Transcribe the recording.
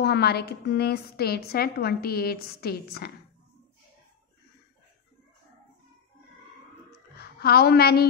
हमारे कितने स्टेट्स हैं? 28 स्टेट्स हैं। How many